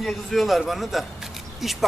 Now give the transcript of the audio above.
Diye kızıyorlar bana da. İş.